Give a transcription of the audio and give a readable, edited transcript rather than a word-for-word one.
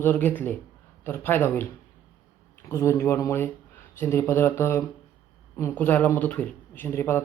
जर घेतले तर फायदा होईल. कुजवण जीवाणूमुळे सेंद्रिय पदार्थ कुजायला मदत होईल. सेंद्रिय पदार्थ.